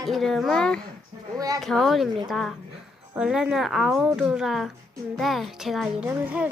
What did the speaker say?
이름은 겨울입니다. 원래는 아우로라인데 제가 이름을 새로